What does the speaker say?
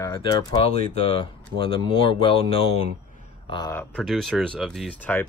They're probably one of the more well-known producers of these types.